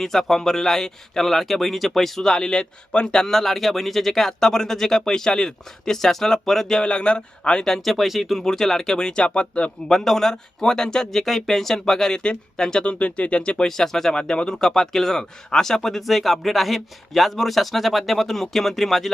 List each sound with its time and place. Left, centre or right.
0.0 s speech: centre
6.8 s speech: left
7.7 s speech: centre; by 9.7 s left
9.9 s speech: centre